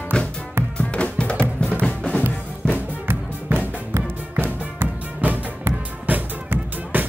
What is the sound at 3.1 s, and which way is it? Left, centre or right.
Music, right.